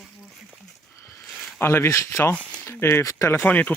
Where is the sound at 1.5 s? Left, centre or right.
Left.